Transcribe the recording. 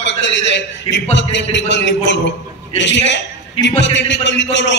ಪಕ್ಕದಲ್ಲಿದೆ. 28ಕ್ಕೆ ಬಂದು ನಿಂತ್ಕೊಂಡ್ರು. ಎಷ್ಟಿಗೆ? 28ಕ್ಕೆ ಬಂದು ನಿಂತ್ಕೊಂಡ್ರು.